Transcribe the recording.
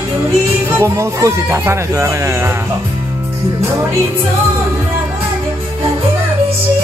ここもう少し出さないとダメだよな。曇り空まで。